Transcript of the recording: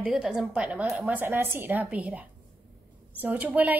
Tak sempat nak masak nasi dah habis dah. So cubalah.